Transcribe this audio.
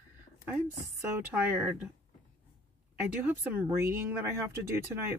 I'm so tired. I do have some reading that I have to do tonight.